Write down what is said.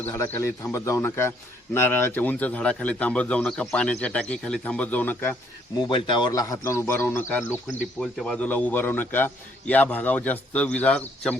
झाडाखाली थांबत जाऊ नका, नारळाच्या उंच झाडाखाली थांबत जाऊ नका, पाण्याच्या टाकीखाली थांबत जाऊ नका, मोबाईल टावरला हात लावून उभा राहू नका, लोखंडी पोलच्या बाजूला उभा राहू नका. या भागावर जास्त विजा चमक.